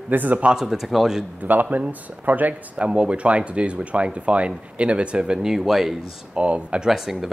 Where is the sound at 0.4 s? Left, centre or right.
Centre.